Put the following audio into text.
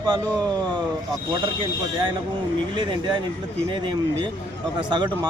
రూపాయలు ఆ క్వార్టర్కి వెళ్ళిపోతే ఆయనకు మిగిలేది ఏంటి? ఆయన ఇంట్లో తినేది ఏముంది? ఒక సగటు.